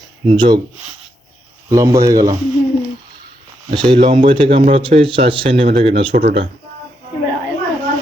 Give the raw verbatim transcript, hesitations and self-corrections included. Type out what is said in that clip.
যোগ লম্বা হয়ে গেল। সেই লম্বই থেকে আমরা হচ্ছে এই চার সেন্টিমিটার কেটে নেব, ছোটোটা। এবার আয়ত।